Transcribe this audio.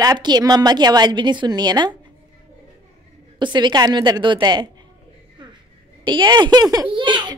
आपकी मम्मा की आवाज़ भी नहीं सुननी है ना, उससे भी कान में दर्द होता है। ठीक है।